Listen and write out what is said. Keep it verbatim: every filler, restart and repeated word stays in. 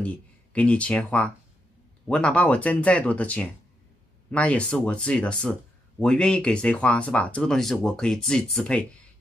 你，给你钱花，我哪怕我挣再多的钱，那也是我自己的事，我愿意给谁花是吧？这个东西是我可以自己支配。